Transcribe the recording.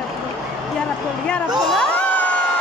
Ya Rab gol, ya Rab gol.